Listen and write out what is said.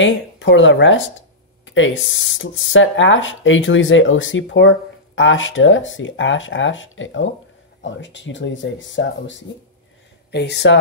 Et pour le reste, et cet H est utilisé aussi pour H2, c'est H, H et O. Alors, je utilisé ça aussi. Et ça.